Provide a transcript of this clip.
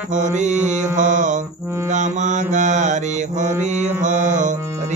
হরে হ গামা গারে হরে হ।